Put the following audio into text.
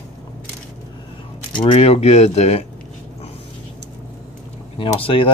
Real good there. Can y'all see that?